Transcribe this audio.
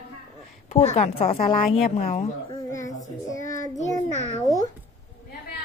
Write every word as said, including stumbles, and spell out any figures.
พูดก่อนสอสาราเงียบเหงา เดียวหนาว